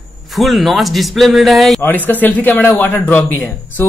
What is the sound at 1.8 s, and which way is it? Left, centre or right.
A man's voice, left.